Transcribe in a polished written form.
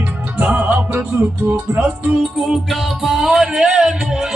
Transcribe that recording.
నా బ్రతుకు బ్రతుకుగా మారేను.